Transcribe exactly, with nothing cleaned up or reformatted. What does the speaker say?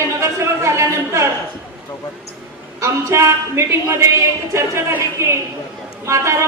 नगरसेवक झाल्यानंतर आमच्या मीटिंगमध्ये एक चर्चा झाली की माता.